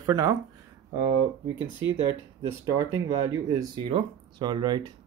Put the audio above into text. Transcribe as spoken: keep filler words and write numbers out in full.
For now, uh, we can see that the starting value is zero. So I'll write